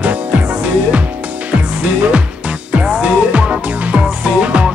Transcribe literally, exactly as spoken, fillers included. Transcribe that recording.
Kase, kase, kase, kase.